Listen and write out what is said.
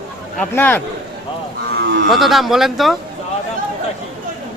আপনার কত দাম বলেন তো?